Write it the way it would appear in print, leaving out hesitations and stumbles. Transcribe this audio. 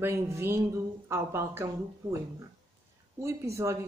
Bem-vindo ao Balcão do Poema. O episódio